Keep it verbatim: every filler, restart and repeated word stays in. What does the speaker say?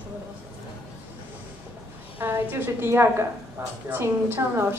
呃，就是第二个，请陈老师。